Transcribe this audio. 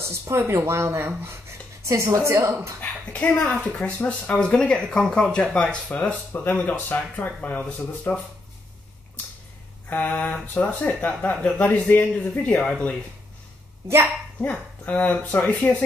It's probably been a while now since I looked it up. It came out after Christmas. I was going to get the Concorde Jetbikes first, but then we got sidetracked by all this other stuff. So that's it. That is the end of the video, I believe. Yeah. Yeah. So if you